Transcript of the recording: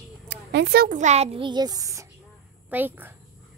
I'm so glad we just like.